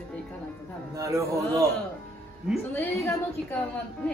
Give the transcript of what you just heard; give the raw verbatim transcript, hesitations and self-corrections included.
ていかないとダメ。なるほど。うん、その映画の期間はね。